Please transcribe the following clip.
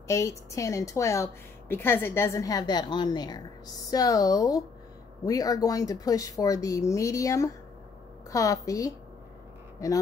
8, 10, and 12 because it doesn't have that on there. So we are going to push for the medium coffee, and